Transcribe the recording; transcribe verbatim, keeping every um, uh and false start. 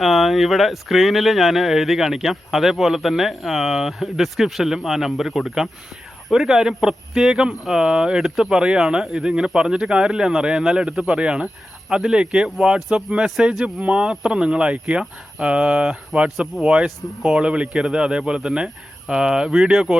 ഇവിടെ സ്ക്രീനിൽ ഞാൻ എഴുതി കാണിക്കാം. അതേപോലെ തന്നെ ഡിസ്ക്രിപ്ഷനിലും ആ നമ്പർ കൊടുക്കാം. ഒരു കാര്യം പ്രത്യേകം ആ, എടുത്ത് പറയുകയാണ്, ഇതിങ്ങനെ പറഞ്ഞിട്ട് കാര്യമില്ല എന്നറിയാം, എന്നാലും എടുത്ത് പറയുകയാണ്. അതിലേക്ക് വാട്സപ്പ് മെസ്സേജ് മാത്രം നിങ്ങൾ അയക്കുക. WhatsApp voice call വിളിക്കരുത്. അതേപോലെ തന്നെ വീഡിയോ കോൾ.